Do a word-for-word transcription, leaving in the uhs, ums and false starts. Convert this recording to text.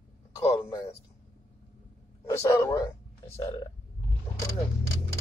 Carter nasty. Inside the rack. Inside of that.